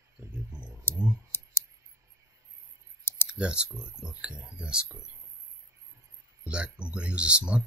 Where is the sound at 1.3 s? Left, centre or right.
Left.